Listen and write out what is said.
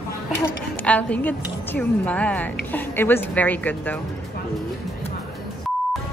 I think it's too much. It was very good though.